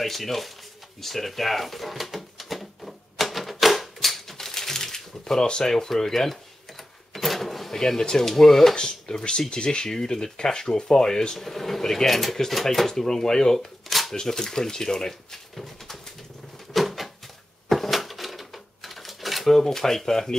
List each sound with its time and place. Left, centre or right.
0.0 s speech: centre
1.0 s drawer open or close: centre
5.7 s speech: centre
7.2 s a sound: centre
8.2 s speech: centre
8.7 s speech: left
9.8 s speech: centre
11.3 s speech: centre
13.8 s a sound: centre
14.2 s speech: centre
16.7 s a sound: centre
17.6 s drawer open or close: centre